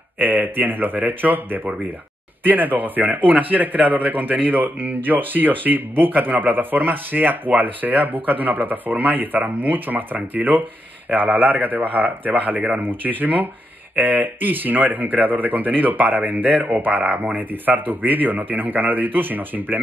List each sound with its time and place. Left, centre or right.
0.2 s a man's voice: right